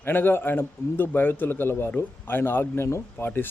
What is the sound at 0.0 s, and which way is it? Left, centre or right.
A man's voice, left.